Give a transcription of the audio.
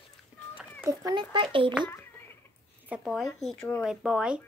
This one is by Abie. He's a boy. He drew a boy.